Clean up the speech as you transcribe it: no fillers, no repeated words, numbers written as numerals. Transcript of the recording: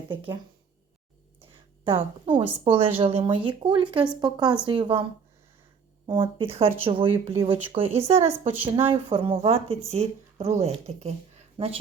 Таке. Так, ну ось полежали мої кульки, ось показую вам. От, під харчовою плівочкою. І зараз починаю формувати ці рулетики. Значить,